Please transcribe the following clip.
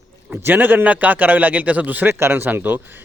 जनगणना का करावी लागेल त्याचं दुसरं एक कारण सांगतो.